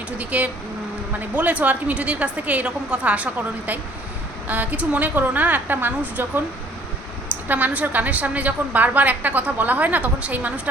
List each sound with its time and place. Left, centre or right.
0.2 s a woman's voice: centre
4.4 s a woman's voice: centre
7.4 s a woman's voice: centre